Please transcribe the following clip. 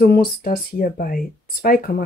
So muss das hier bei 2,4